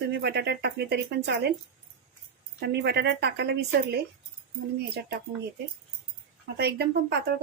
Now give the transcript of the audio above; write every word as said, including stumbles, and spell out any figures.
तुम्ही बटाट्यात टाकली तरी पण चालेल, तर मी बटाट्यात टाकायला विसरले म्हणून मी ह्याच्यात टाकून घेते. आता एकदम पण पातळ.